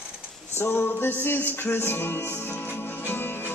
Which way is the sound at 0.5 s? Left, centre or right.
Left.